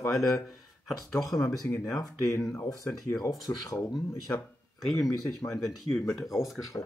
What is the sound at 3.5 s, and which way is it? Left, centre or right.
Speech, left.